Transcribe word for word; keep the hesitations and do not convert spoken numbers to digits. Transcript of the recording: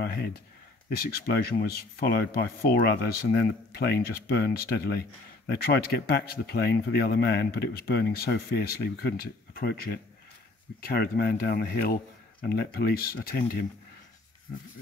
Our head. This explosion was followed by four others, and then the plane just burned steadily. They tried to get back to the plane for the other man, but it was burning so fiercely we couldn't approach it. We carried the man down the hill and let police attend him.